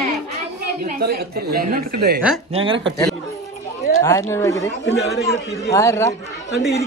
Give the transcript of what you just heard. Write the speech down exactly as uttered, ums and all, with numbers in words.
ഞാൻ അങ്ങനെ കട്ട്. ആരാ? ആരാ?